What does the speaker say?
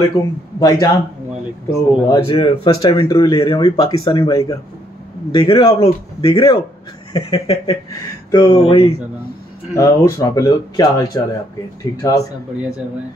वालेकुम भाईजान। तो आज first time interview ले रहे हैं भाई पाकिस्तानी भाई का। देख रहे हो आप लोग, देख रहे हो? तो वही और सुना पहले तो क्या हाल चाल है आपके? ठीक ठाक? सब बढ़िया चल रहे हैं।